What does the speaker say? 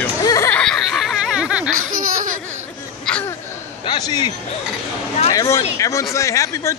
Dashi! Everyone say happy birthday.